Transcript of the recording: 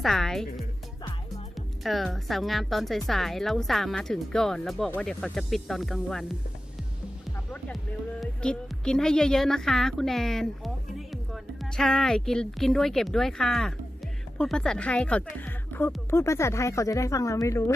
สาย เออสาวงามตอนสายๆเราอุตส่าห์มาถึงก่อน แล้วบอกว่าเดี๋ยวเขาจะปิดตอนกลางวัน ขับรถอย่างเร็วเลย กินกินให้เยอะๆนะคะ คุณแอน อ๋อ กินให้อิ่มก่อนใช่ไหม ใช่กินกินด้วยเก็บด้วยค่ะ พูดภาษาไทยเขาพูดภาษาไทยเขาจะได้ฟังเราไม่รู้